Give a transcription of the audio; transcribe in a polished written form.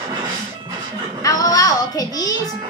Ow, ow, ow. Okay, these